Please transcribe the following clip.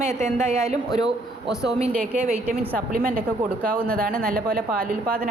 സമയത്ത് എന്തായാലും ഒരു ഒസോമിന്റെയൊക്കെ വൈറ്റമിൻ സപ്ലിമെന്റൊക്കെ കൊടുക്കാവുന്നതാണ്. നല്ലപോലെ പാലുൽപാദനം.